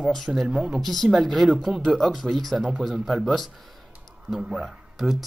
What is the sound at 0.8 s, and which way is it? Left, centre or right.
Speech, centre.